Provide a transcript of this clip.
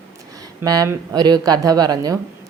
മാം ഒരു കഥ പറഞ്ഞു.